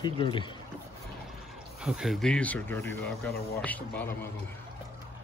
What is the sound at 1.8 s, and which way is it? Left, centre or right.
Speech, centre.